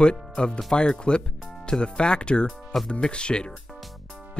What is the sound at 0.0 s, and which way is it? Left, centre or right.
Speech, left.